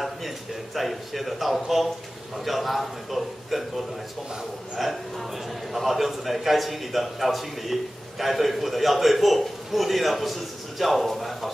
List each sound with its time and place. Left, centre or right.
0.7 s a man's voice: centre